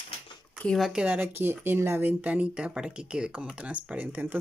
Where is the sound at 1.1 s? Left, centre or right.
Right.